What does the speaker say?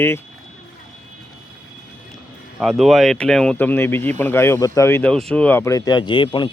આ દોવા એટલે હું તમને બીજી પણ ગાયો બતાવી દઉં છું. આપણે ત્યાં જે પણ.